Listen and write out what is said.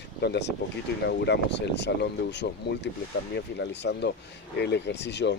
Donde hace poquito inauguramos el Salón de Usos Múltiples, también finalizando el ejercicio.